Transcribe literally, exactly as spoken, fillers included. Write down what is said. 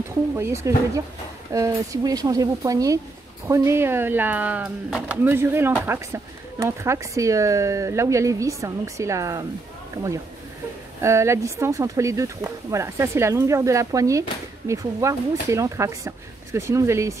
Trou, vous voyez ce que je veux dire? euh, Si vous voulez changer vos poignées, prenez euh, la, mesurez l'entraxe. L'entraxe, c'est euh, là où il y a les vis, donc c'est la, comment dire, euh, la distance entre les deux trous. Voilà, ça c'est la longueur de la poignée, mais il faut voir, vous, c'est l'entraxe. Parce que sinon vous allez,